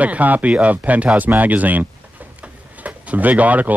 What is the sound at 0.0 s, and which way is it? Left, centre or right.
Speech, right.